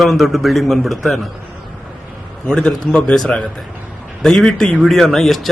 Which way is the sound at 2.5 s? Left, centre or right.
Centre.